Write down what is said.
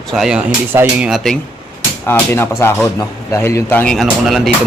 Sayang, hindi sayang yung ating pinapasahod, no? Dahil yung tanging ano ko na lang dito.